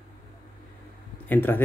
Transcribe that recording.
Entras.